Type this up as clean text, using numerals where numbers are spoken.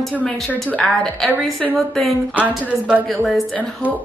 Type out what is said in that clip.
To make sure to add every single thing onto this bucket list and hope.